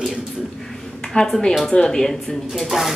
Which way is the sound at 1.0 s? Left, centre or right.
Centre.